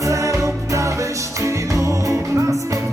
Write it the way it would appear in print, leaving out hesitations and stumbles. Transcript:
Lub na wyścigu.